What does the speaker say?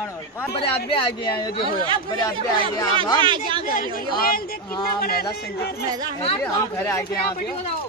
बरात भी आ गया है, देखो बरात भी आ गया। हाँ, मेला संगीत हम घर आ गए यहाँ पे।